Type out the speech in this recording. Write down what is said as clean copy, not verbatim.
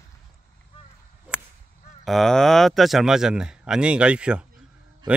아따, 잘 맞았네. 안녕히 가십시오.